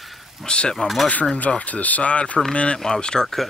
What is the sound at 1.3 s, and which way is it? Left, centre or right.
Speech, left.